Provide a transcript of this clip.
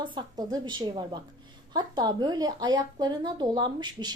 Sakladığı bir şey var bak. Hatta böyle ayaklarına dolanmış bir şey.